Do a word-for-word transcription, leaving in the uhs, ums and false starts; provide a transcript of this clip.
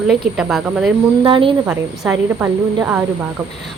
ഇട്ട ഭാഗം, അതായത് മുന്താണി എന്ന് പറയും, സാരിയുടെ പല്ലുവിന്റെ ആ ഒരു ഭാഗം.